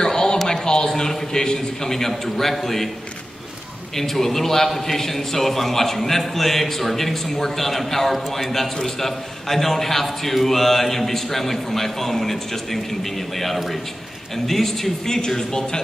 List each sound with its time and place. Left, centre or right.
0.0 s a sound: left
0.5 s a man's voice: left; by 2.9 s centre
3.9 s a man's voice: centre